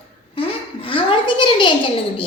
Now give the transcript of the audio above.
நான் வளர்த்துக்கிறேன்டி என் செல்லக்குட்டியை.